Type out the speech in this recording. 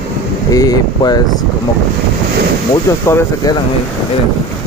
Y pues como muchos todavía se quedan, miren.